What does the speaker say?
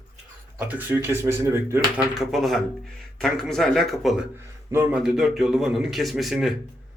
Atık suyu kesmesini bekliyorum. Tank kapalı hal. Tankımız hala kapalı. Normalde 4 yollu vananın kesmesini.